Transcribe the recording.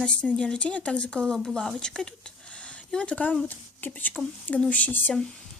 Настя на день рождения так заколола булавочкой тут. И вот такая вот кепочка гнущаяся.